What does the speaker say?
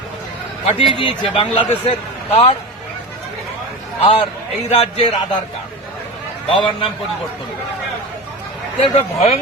পাঠিয়ে দিয়েছে বাংলাদেশের কার্ড আর এই রাজ্যের আধার কার্ড, বাবার নাম পরিবর্তন করে। এটা ভয়ঙ্কর।